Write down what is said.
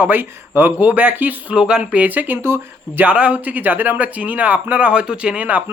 সবাই গো ব্যাকই স্লোগান পেয়েছে। কিন্তু যারা হচ্ছে কি, যাদের আমরা চিনি না, আপনারা হয়তো চেনেন।